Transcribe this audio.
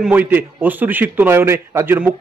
মইতে অশ্রুসিক্ত নয়নে রাজ্যের মুখ্য।